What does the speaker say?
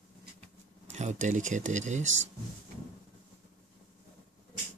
How delicate it is.